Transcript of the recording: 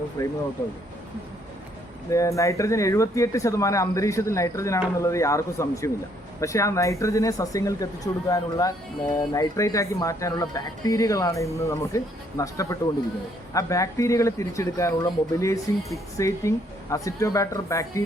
Frame നോക്കാം. Nitrogen 78% അന്തരീക്ഷത്തിൽ nitrogen ആണെന്നുള്ളത് ആർക്കും സംശയമില്ല. പക്ഷേ ആ നൈട്രജനെ സസ്യങ്ങൾക്ക് എത്തിച്ചു കൊടുക്കാനുള്ള, നൈട്രേറ്റ് ആക്കി മാറ്റാനുള്ള ബാക്ടീരിയകളാണ് ഇന്ന് നമുക്ക് നഷ്ടപ്പെട്ടുകൊണ്ടിരിക്കുന്നത്. ആ ബാക്ടീരിയകളെ തിരിച്ചെടുക്കാനുള്ള മൊബിലൈസിങ്, ഫിക്സേറ്റിംഗ് അസിറ്റോബാക്ടർ ബാക്ടീരിയ.